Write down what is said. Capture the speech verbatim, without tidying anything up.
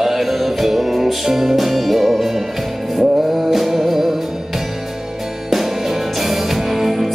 Meine Wünsche noch wahr.